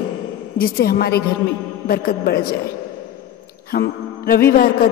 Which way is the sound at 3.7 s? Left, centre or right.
Left.